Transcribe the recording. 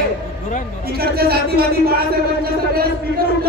इकडच्या जातीवादी बाळासाहेबांच्या सभेला स्पीकर.